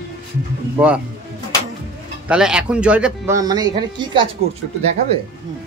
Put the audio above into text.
বাহ, তাহলে এখন জয়দেব মানে এখানে কি কাজ করছো একটু দেখাবে?